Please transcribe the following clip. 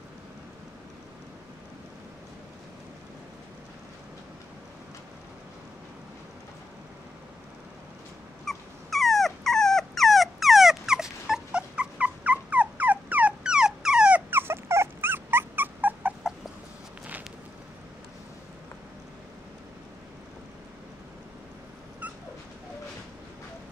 (no speech)